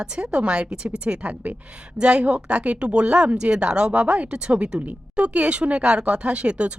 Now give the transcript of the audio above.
আছে, তো মায়ের পিছে পিছেই থাকবে। যাই হোক, তাকে একটু বললাম যে দাঁড়াও বাবা, একটু ছবি তুলি। তো কে শুনে কার কথা, সে তো।